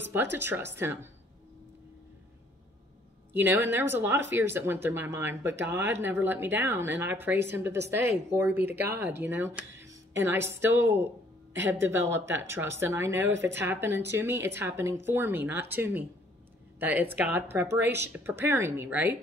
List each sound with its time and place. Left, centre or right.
0.1 s a woman's voice: centre
3.3 s a woman's voice: centre